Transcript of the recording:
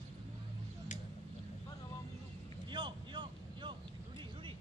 Yo, yo, yo, Rudi, Rudi.